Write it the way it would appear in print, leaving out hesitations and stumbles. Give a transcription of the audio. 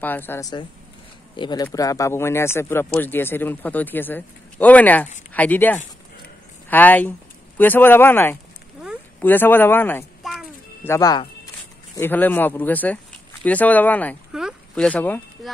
পাহাৰ চাৰ আছে। এইফালে পুৰা বাবু মাইনা আছে, পুৰা পোজ দি আছে, সেইটো ফটো উঠি আছে। অ মাইনা, হাই দি দিয়া, হাই। পূজা চাব যাবা নাই? পূজা চাব যাবা নাই? যাবা। এইফালে মহাপুৰুষ আছে। পূজা চাব যাবা নাই? পূজা চাব।